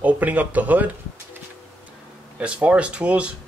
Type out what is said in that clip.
Opening up the hood, as far as tools,